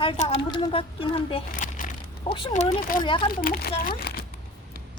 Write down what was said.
살 다 안 묻는 것 같긴 한데 혹시 모르니까 오늘 약 한 번 먹자.